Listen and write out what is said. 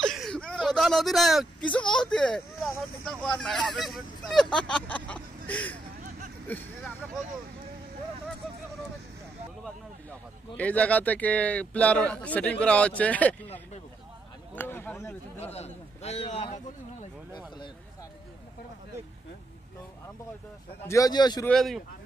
প্রধান অধিনায়ক, কিছু কওতে। এই জায়গা থেকে প্লেয়ার সেটিং করা হচ্ছে। জিও, জিও, শুরু হয়ে দিব।